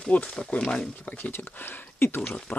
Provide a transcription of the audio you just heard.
Вот в такой маленький пакетик. И тоже отправляю.